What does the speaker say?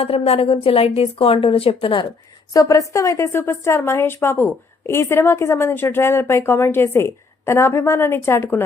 మాత్రం దాని గురించి లైట్ తీసుకో అంటూ చెప్తున్నారు. సో ప్రస్తుతం అయితే సూపర్ స్టార్ మహేష్ బాబు ఈ సినిమాకి సంబంధించిన ట్రైలర్ పై కామెంట్ చేసి తన అభిమానాన్ని చాటుకున్నారు.